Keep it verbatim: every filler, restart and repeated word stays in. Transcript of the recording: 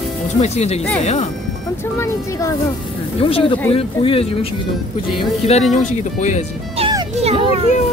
엄청 많이 찍은 적이 있어요? 엄청 많이 찍어서. 응, 용식이도 보여, 보여야지, 용식이도. 그지? 기다린 용식이도 보여야지. 귀여워.